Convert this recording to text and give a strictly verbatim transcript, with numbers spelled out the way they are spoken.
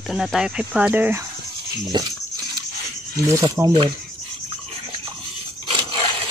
Ito na tayo kay Father. Butas ng ber.